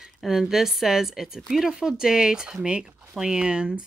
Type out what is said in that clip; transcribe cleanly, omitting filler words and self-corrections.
And then this says, it's a beautiful day to make plans.